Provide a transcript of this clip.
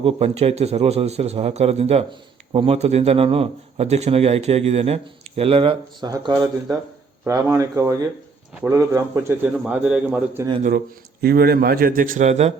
ಪಂಚಾಯಿತಿ ಸರ್ವ ಸದಸ್ಯರ ಸಹಕಾರದಿಂದ ಒಮ್ಮತದಿಂದ ನಾನು ಅಧ್ಯಕ್ಷನಾಗಿ ಆಯ್ಕೆಯಾಗಿದ್ದೇನೆ. ಎಲ್ಲರ ಸಹಕಾರದಿಂದ ಪ್ರಾಮಾಣಿಕವಾಗಿ ಹೊಳಲು ಗ್ರಾಮ ಪಂಚಾಯಿತಿಯನ್ನು ಮಾದರಿಯಾಗಿ ಮಾಡುತ್ತೇನೆ ಎಂದರು. ಈ ವೇಳೆ ಮಾಜಿ ಅಧ್ಯಕ್ಷರಾದ.